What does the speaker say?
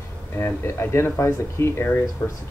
And it identifies the key areas for